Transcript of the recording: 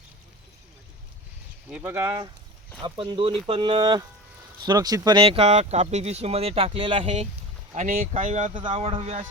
हे बघा, आपण दोन्ही पण सुरक्षितपणे एका कापडी पिशवीमध्ये टाकलेलं आहे आणि काही वेळातच आवड हवी.